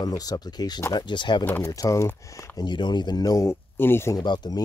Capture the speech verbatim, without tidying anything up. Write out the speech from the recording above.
On those supplications, not just have it on your tongue and you don't even know anything about the meaning.